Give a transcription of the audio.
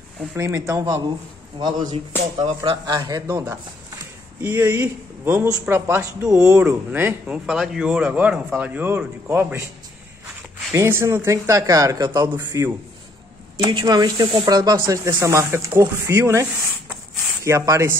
Complementar um valorzinho que faltava para arredondar. E aí, vamos para a parte do ouro, né? Vamos falar de ouro agora, vamos falar de ouro, de cobre. Pensa no trem que tá caro, que é o tal do fio. E ultimamente tenho comprado bastante dessa marca Corfio, né? Que apareceu.